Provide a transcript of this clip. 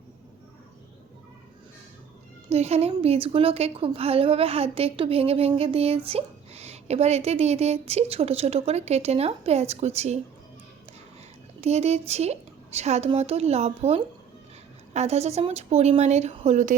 তো এখানে বীজগুলোকে খুব ভালোভাবে হাত দিয়ে একটু ভেঙে ভেঙে দিয়েছি। এবার এতে দিয়ে দিচ্ছি ছোট ছোট করে কেটে নেওয়া পেঁয়াজ কুচি, দিয়ে দিচ্ছি স্বাদ মতো লবণ, আধা চা চামচ পরিমাণের হলুদের।